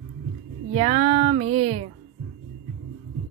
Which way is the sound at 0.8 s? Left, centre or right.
Centre.